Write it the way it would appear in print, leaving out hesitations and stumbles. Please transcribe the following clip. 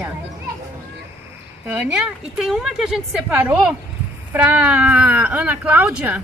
Tânia. E tem uma que a gente separou pra Ana Cláudia.